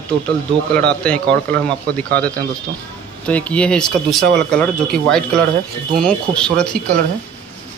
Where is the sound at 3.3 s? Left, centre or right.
Centre.